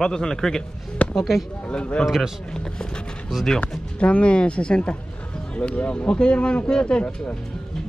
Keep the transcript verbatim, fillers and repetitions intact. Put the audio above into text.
Zapatos en la Cricket. Ok. ¿Cuánto quieres? What's the deal? Dame sesenta. Ok, hermano, cuídate. Gracias.